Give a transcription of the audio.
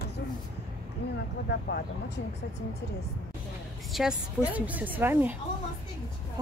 Именно к водопадам. Очень, кстати, интересно. Сейчас спустимся с вами.